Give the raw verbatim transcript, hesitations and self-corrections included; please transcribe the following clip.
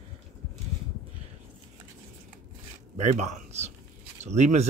Barry Bonds. So Lee Mazzilli.